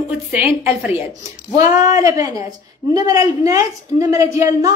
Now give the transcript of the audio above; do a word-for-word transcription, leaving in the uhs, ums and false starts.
وتسعين الف ريال. voilà بنات، النمرة البنات، النمرة ديالنا.